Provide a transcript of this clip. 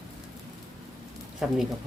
ส่ำนี้ก็พ